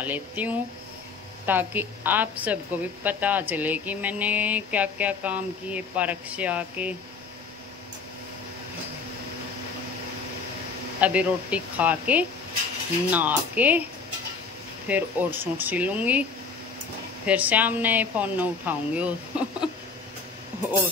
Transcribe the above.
लेती हूँ, ताकि आप सबको भी पता चले कि मैंने क्या क्या काम किए पार्क से आके। अभी रोटी खा के, नहा के, फिर और सूट सिलूँगी, फिर शाम ने फोन न उठाऊंगी। हो।